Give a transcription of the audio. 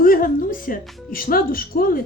Коли Ганнуся йшла до школи,